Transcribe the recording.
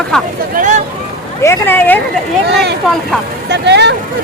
खा. सगळं. एक नाही, एक एक नाही, स्टॉल खा. सगळं.